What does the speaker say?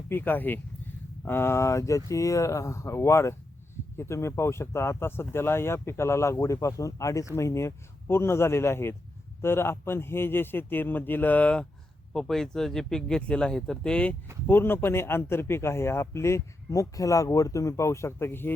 पीक आहे ज्याची वाढ हे तुम्ही पाहू शकता. आता सध्याला या पिकाला लागवडीपासून 2.5 महिने पूर्ण झालेले आहेत. तर आपण हे जे शेतीमधील पपईचं जे पीक घेतलेलं आहे, तर ते पूर्णपणे आंतरपीक आहे. आपली मुख्य लागवड तुम्ही पाहू शकता की हे.